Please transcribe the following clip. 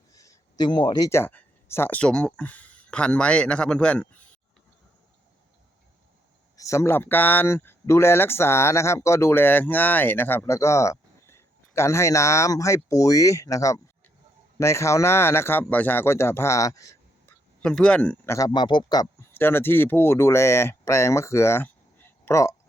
จึงเหมาะที่จะสะสม พันธุ์ไว้นะครับเพื่อนๆ สำหรับการดูแลรักษานะครับ ก็ดูแลง่ายนะครับ แล้วก็ การให้น้ำให้ปุ๋ยนะครับ ในคราวหน้านะครับบ่าวชาก็จะพา เพื่อนๆนะครับ มาพบกับเจ้าหน้าที่ผู้ดูแลแปลงมะเขือ เปราะ